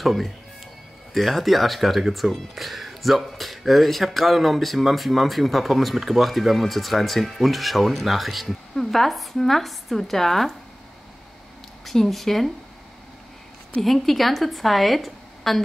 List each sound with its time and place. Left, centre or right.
0.0 s speech: centre
11.8 s speech: centre
13.8 s speech: centre